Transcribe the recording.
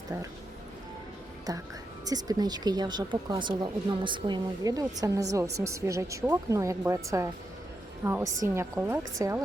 Так, ці спіднички я вже показувала в одному своєму відео. Це не зовсім свіжачок, ну якби це осіння колекція, але